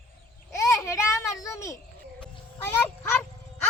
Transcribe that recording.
এ হেডা আমার জমি। ওই ওই হর।